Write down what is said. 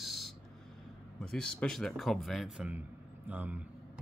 With this, especially that Cobb Vanth and